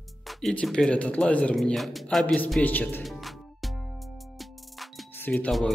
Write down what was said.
И теперь этот лазер мне обеспечит световой